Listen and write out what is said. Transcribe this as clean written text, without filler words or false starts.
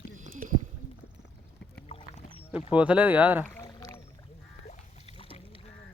పోతలేదు కాదురా.